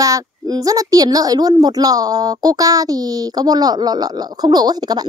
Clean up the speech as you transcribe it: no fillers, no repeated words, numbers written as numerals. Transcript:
Và rất là tiện lợi luôn, một lọ coca thì có một lọ không đổ ấy, thì các bạn.